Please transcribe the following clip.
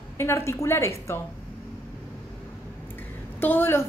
En articular esto. Todos los